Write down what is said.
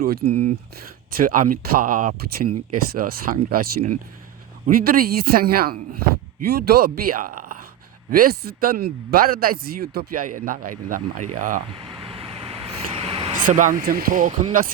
이루어진 저 아미타 부처님께서 상주하시는 우리들의 이상향 유토피아, Western Paradise utopia에 나가야 된단 말이야. 서방정토 극락.